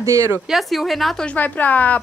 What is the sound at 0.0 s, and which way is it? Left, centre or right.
Speech, right.